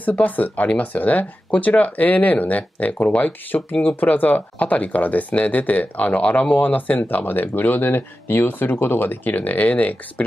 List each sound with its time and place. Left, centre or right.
0.0 s speech: left